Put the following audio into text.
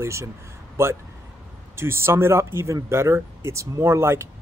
But to sum it up even better, it's more like